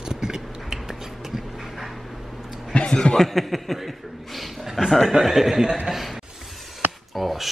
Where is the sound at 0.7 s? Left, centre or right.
Centre.